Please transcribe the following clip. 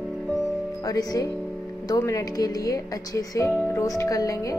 और इसे 2 मिनट के लिए अच्छे से रोस्ट कर लेंगे।